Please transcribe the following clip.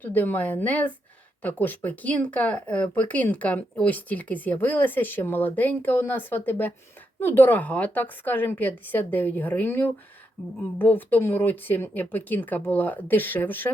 Туди майонез, також пекінка. Пекінка ось тільки з'явилася, ще молоденька у нас в АТБ. Ну, дорога, так скажемо, 59 гривень, бо в тому році пекінка була дешевше.